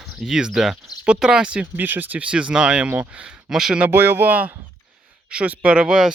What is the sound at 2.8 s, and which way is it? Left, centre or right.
Speech, right.